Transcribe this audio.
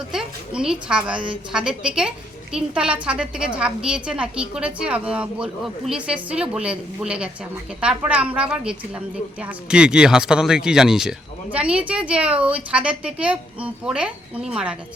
উনি ছাদের থেকে, তিনতলা ছাদের থেকে ঝাঁপ দিয়েছে না কি করেছে, পুলিশ এসেছিলো, বলে বলে গেছে আমাকে। তারপরে আমরা আবার গেছিলাম দেখতে হাসপাতালে। কি কি হাসপাতাল থেকে কি জানিয়েছে? জানিয়েছে যে ওই ছাদের থেকে পড়ে উনি মারা গেছে।